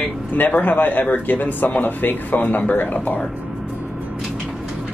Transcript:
Never have I ever given someone a fake phone number at a bar.